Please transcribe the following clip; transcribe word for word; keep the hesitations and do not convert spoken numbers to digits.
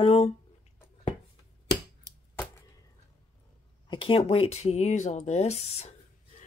I can't wait to use all this.